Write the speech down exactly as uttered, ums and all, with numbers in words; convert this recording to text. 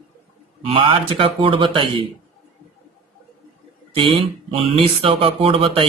मार्च का कोड बताइए। तीन, उन्नीस सौ का कोड बताइए।